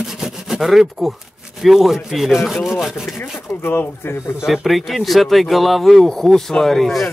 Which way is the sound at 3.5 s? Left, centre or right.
Left.